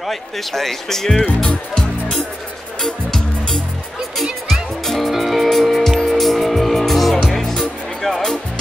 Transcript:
Right, this one's for you. Soggies, here you go.